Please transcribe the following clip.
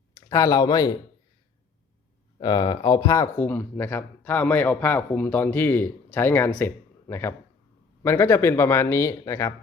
ถ้าเราไม่ เอาผ้าคลุมนะครับ ถ้าไม่เอาผ้าคลุมตอนที่ใช้งานเสร็จนะครับ มันก็จะเป็นประมาณนี้นะครับ